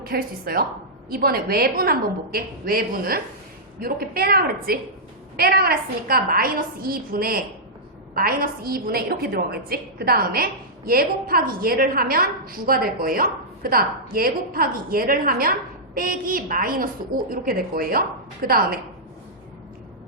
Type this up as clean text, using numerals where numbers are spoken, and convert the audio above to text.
이렇게 할 수 있어요. 이번에 외분 한번 볼게. 외분은 이렇게 빼라 그랬지. 빼라 그랬으니까 마이너스 2분의 마이너스 2분의 이렇게 들어가겠지. 그 다음에 얘 곱하기 얘를 하면 9가 될 거예요. 그 다음 얘 곱하기 얘를 하면 빼기 마이너스 5 이렇게 될 거예요. 그 다음에.